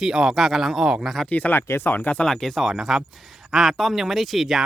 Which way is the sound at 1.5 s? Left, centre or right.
Left.